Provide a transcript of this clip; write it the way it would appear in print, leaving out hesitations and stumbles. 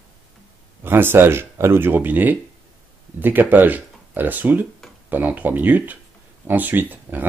Rinçage à l'eau du robinet, décapage à la soude pendant 3 minutes, ensuite